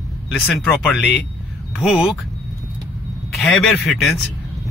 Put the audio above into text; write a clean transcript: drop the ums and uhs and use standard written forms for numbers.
Listen properly. भुक खाइबेर फिटेन्च।